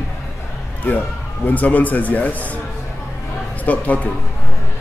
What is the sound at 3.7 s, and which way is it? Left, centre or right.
Speech, left.